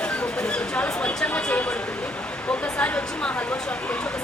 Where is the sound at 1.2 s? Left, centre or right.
Left.